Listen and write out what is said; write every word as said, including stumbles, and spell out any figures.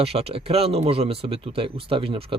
Zgaszacz ekranu, możemy sobie tutaj ustawić na przykład.